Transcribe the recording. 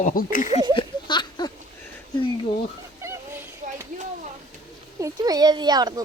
അയ്യോ. എനിക്ക് വയ്യ, നീ അവിടെ.